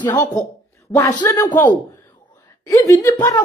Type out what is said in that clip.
Hɔ kɔ wahwere ne nkwa o. Even nipa na.